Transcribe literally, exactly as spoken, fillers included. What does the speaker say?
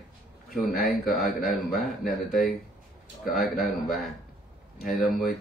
ខ្លួនឯងក៏ឲ្យក្តៅលំបាកអ្នកដទៃក៏ឲ្យក្តៅលំបាកហើយដល់មួយ។